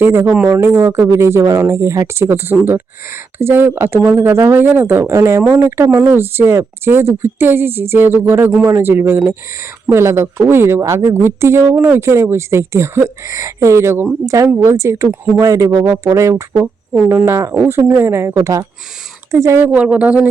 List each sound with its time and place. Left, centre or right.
0.0 s speech: right
16.1 s speech: right
19.7 s speech: centre